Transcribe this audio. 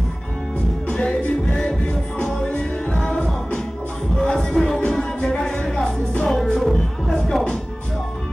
Baby, baby, I'm falling in love. That's real music, man. That shit got some soul to it. Let's go.